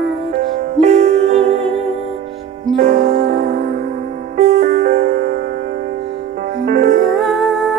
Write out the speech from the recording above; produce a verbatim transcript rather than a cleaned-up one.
Me now. And